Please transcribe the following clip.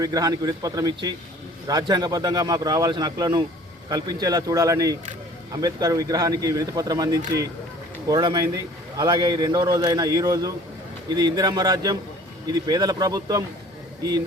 విగ్రహానికి వినతిపత్రం ఇచ్చి రాజ్యాంగబద్ధంగా మాకు రావాల్సిన హక్కులను కల్పించేలా చూడాలని అంబేద్కర్ విగ్రహానికి వినతిపత్రం అందించి కోరడమైంది. అలాగే ఈ రెండో రోజైన ఈరోజు ఇది ఇందిరమ్మ రాజ్యం, ఇది పేదల ప్రభుత్వం. ఈ